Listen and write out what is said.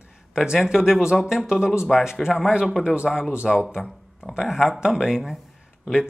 Está dizendo que eu devo usar o tempo todo a luz baixa, que eu jamais vou poder usar a luz alta. Então está errado também, né? Letra